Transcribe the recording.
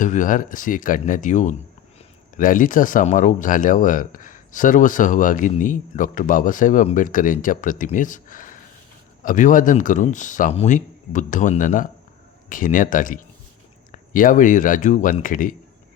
विहार असे काढण्यात येऊन रॅलीचा समारोप झाल्यावर सर्व सहभागींनी डॉक्टर बाबासाहेब आंबेडकर यांच्या प्रतिमेस अभिवादन करून सामूहिक बुद्धवंदना घेण्यात आली. यावेळी राजू वानखेडे.